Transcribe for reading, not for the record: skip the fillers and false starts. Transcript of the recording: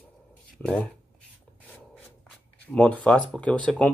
né? Modo fácil porque você compra.